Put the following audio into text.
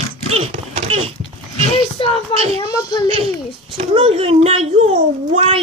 It's so funny. I'm a police too. No, you're not. You're white.